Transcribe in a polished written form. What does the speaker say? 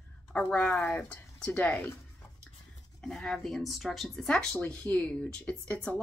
Arrived today, and I have the instructions. It's actually huge. It's a